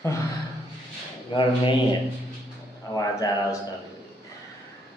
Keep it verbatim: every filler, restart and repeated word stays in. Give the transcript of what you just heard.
घर में ही है, आवाज़ आ रहा है उसका भी।